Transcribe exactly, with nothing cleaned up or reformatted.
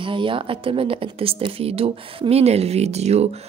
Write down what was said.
النهاية. أتمنى أن تستفيدوا من الفيديو.